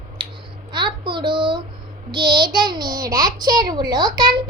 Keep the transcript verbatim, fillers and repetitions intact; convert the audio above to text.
అప్పుడు గేదె నీడ చెరువులో కనిపి.